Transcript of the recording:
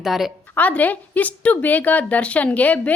ಆದರೆ ಇಷ್ಟು ಬೇಗ ದರ್ಶನ್ಗೆ.